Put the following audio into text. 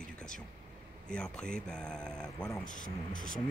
Rééducation. Et après, ben, voilà, on se sent mieux.